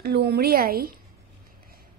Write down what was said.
लोमड़ी आई।